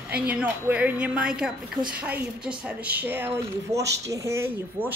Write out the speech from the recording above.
And you're not wearing your makeup because, hey, you've just had a shower, you've washed your hair, you've washed